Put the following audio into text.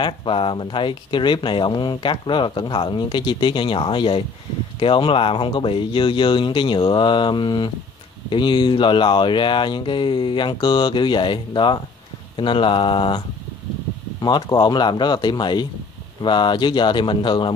Và mình thấy cái grip này ổng cắt rất là cẩn thận những cái chi tiết nhỏ nhỏ như vậy, kiểu ổng làm không có bị dư dư những cái nhựa kiểu như lòi lòi ra những cái răng cưa kiểu vậy đó, cho nên là mod của ổng làm rất là tỉ mỉ. Và trước giờ thì mình thường là.